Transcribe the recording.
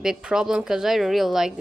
Big problem because I really like